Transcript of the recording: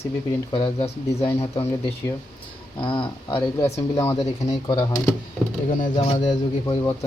Print করা, just design হয়তো আমাদের দেশীয়। আর এগুলো অ্যাসেম্বলি আমাদের এখানেই করা হয়। এখানে যে আমাদের যুগী পরিবর্তন।